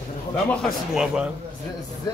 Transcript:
למה חסמו אבל? זה.